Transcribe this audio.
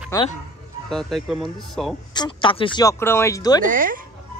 Hã? Tá reclamando do sol. Tá com esse ocrão aí de doido? Né?